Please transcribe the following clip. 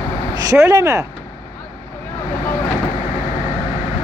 Şöyle mi?